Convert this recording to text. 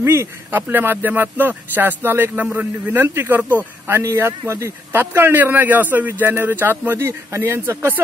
मी आपल्या माध्यमातून शासनाला एक नम्र विनंती करतो आणि यातमध्ये तात्काळ निर्णय घ्यावा 26 जानेवारीच्या आतमध्ये आणि यांचं कसं.